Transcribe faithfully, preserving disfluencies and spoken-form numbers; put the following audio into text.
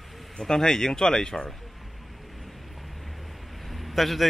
我刚才已经转了一圈了，但是这。